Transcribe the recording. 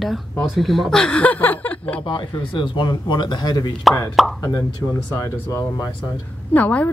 I was thinking, what about if there was one at the head of each bed and then two on the side as well on my side? No, why would